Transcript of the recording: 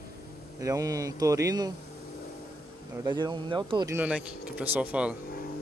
Ele é um Torino, na verdade ele é um Neo Torino, né, que o pessoal fala.